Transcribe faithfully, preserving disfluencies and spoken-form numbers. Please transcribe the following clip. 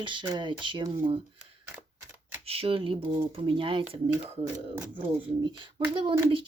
Чим що-либо поміняється в них е, в розумі. Можливо, вони б.